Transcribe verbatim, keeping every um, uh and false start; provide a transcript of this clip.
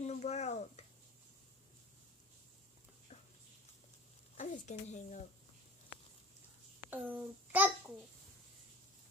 In the world. I'm just gonna hang up. Um, Gaku.